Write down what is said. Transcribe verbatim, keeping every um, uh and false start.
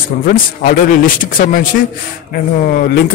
Friends. Already లిస్ట్కి సంబంధించి నేను link.